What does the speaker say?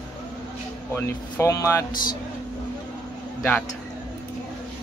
On format data.